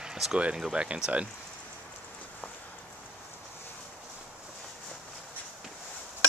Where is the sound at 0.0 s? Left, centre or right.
Centre.